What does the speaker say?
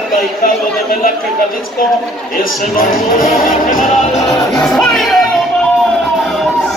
Ahijado de Melaque, Jalisco, es el orgullo de General. ¡Oiga nomás!